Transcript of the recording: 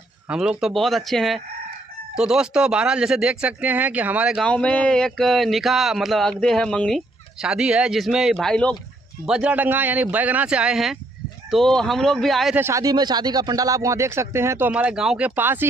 हम लोग तो बहुत अच्छे हैं। तो दोस्तों बहरहाल जैसे देख सकते हैं कि हमारे गांव में एक निकाह मतलब अगदे है, मंगनी शादी है, जिसमें भाई लोग बजराडंगा यानी बैगना से आए हैं। तो हम लोग भी आए थे शादी में। शादी का पंडाल आप वहाँ देख सकते हैं। तो हमारे गांव के पास ही।